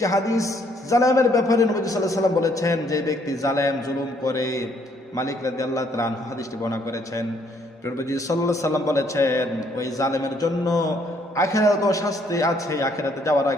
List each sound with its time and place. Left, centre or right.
0.0 s a man's voice: left